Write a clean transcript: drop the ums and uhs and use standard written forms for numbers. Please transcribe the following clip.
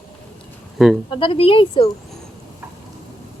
হুম। ওদের দিয়ে আইছো?